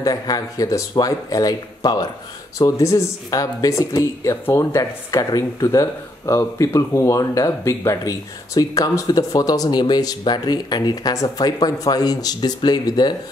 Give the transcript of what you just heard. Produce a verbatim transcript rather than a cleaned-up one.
I have here the Swipe Elite Power. So this is uh, basically a phone that's catering to the uh, people who want a big battery. So it comes with a four thousand milliamp hour battery and it has a five point five inch display with a